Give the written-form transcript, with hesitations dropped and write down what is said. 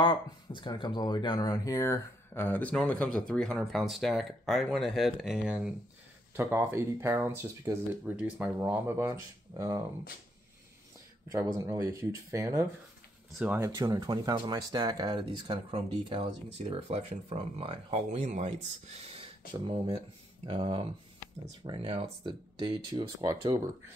This kind of comes all the way down around here. This normally comes with a 300-pound stack. I went ahead and took off 80 pounds just because it reduced my ROM a bunch, which I wasn't really a huge fan of. So I have 220 pounds on my stack. I added these kind of chrome decals. You can see the reflection from my Halloween lights at the moment. That's right now, it's the day 2 of Squattober.